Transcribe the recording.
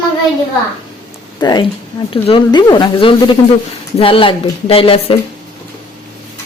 আমাকে দিবা। তাই একটু জল দিব নাকি? জল দিলে কিন্তু ঝাল লাগবে, ডাইল আছে।